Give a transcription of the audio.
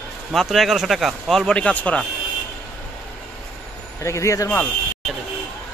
মাত্র 1100 টাকা, all body কাজ করা। এটা কি রিয়াজের মাল?